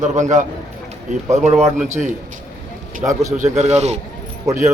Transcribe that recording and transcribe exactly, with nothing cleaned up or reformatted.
సందర్భంగా ఈ పదమూడు వార్డు నుంచి డాకు శివశంకర్ గారు పోటీ చేయడం.